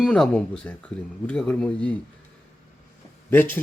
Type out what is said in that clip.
그림을 한번 보세요. 그림을. 우리가 그러면 이 매출.